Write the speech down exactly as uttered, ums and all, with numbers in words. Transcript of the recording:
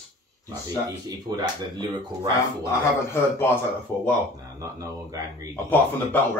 He, he, he pulled out the lyrical rifle. I haven't heard bars like that for a while. Nah, not no one going really. Apart from the battle